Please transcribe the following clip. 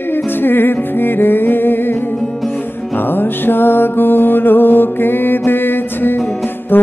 ফিরে, আশাগুলো কেঁদেছে।